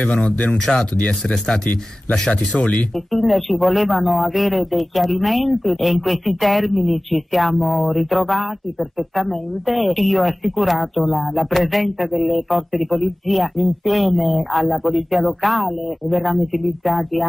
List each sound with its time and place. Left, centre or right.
0.0 s speech: left
0.7 s speech: centre
2.6 s speech: left
3.1 s a man's voice: centre